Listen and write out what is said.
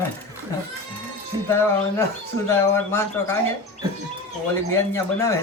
સુધારવા માણસો ખાય, ઓલી બેન ત્યાં બનાવે.